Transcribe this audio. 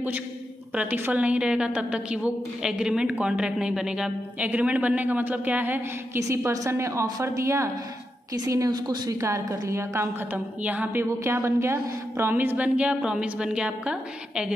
कुछ प्रतिफल नहीं रहेगा तब तक कि वो एग्रीमेंट कॉन्ट्रैक्ट नहीं बनेगा। एग्रीमेंट बनने का मतलब क्या है, किसी पर्सन ने ऑफर दिया, किसी ने उसको स्वीकार कर लिया, काम खत्म। यहाँ पे वो क्या बन गया, प्रॉमिस बन गया, प्रॉमिस बन गया आपका।